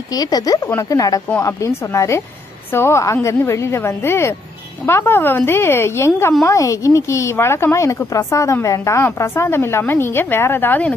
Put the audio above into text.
கேட்டது உனக்கு நடக்கும் அப்படின்னு சொன்னாரு. ஸோ அங்கேருந்து வெளியில வந்து பாபாவை வந்து எங்க அம்மா இன்னைக்கு வழக்கமா எனக்கு பிரசாதம் வேண்டாம், பிரசாதம் இல்லாம நீங்க வேற ஏதாவது எனக்கு